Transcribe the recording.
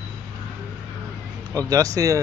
ಅವಾಗ ಜಾಸ್ತಿ.